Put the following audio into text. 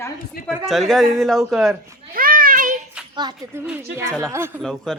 चल का दीदी लवकर. चला लवकर.